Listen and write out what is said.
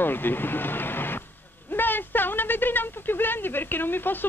Soldi. Beh, sa, una vetrina un po' più grande perché non mi posso